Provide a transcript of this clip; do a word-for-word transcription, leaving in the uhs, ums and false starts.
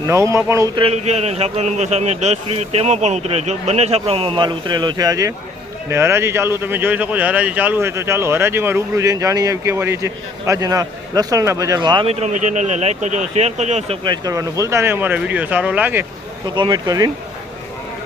નવમાં પણ ઉતરેલું છે અને છાપરા નંબર સામે દસ રહ્યું તેમાં પણ ઉતરેલું છે. બંને છાપરામાં માલ ઉતરેલો છે આજે. ને હરાજી ચાલુ તમે જોઈ શકો છો, હરાજી ચાલુ હોય તો ચાલો હરાજીમાં રૂબરૂ જઈને જાણીએ કેવા રહી છે આજના લસણના બજારમાં. હા મિત્રો, મેં ચેનલને લાઈક કરજો, શેર કરજો, સબસ્ક્રાઈબ કરવાનું ભૂલતા નહીં. અમારો વિડીયો સારો લાગે તો કોમેન્ટ કરીને.